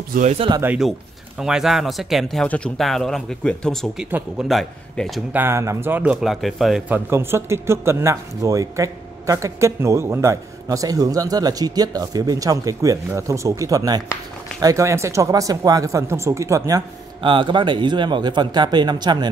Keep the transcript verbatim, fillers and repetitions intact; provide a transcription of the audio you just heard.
Dưới rất là đầy đủ. Và ngoài ra nó sẽ kèm theo cho chúng ta đó là một cái quyển thông số kỹ thuật của con đẩy để chúng ta nắm rõ được là cái phần, phần công suất, kích thước, cân nặng, rồi cách các cách kết nối của con đẩy. Nó sẽ hướng dẫn rất là chi tiết ở phía bên trong cái quyển thông số kỹ thuật này. Đây, các em sẽ cho các bác xem qua cái phần thông số kỹ thuật nhé. À, các bác để ý giúp em vào cái phần ca pê năm trăm này.